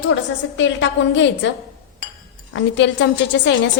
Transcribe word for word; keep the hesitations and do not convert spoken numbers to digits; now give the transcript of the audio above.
थोडंसं असं तेल टाकून घ्यायचं आणि तेल चमच्याच्या साहाय्याने असं.